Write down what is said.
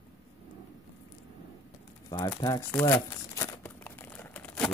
5 packs left.